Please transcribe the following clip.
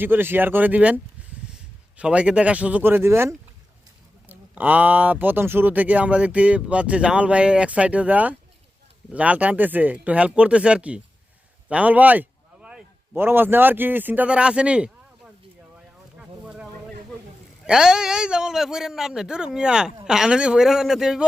করে শেয়ার করে দিবেন, সবাইকে দেখার সুযোগ করে দিবেন। আর প্রথম শুরু থেকে আমরা দেখতে পাচ্ছি জামাল ভাই এক সাইডে যা জাল টানতেছে, একটু হেল্প করতেছে আর কি। জামাল ভাই, বড় মাছ নেওয়ার কি চিন্তাধারা আসেনি? এই এই জামাল ভাই, ফিরেন না আপনি, ধরুন মিয়া, আপনি যদি ফিরেন না।